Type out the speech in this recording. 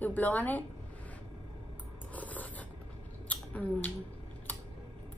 You blow on it.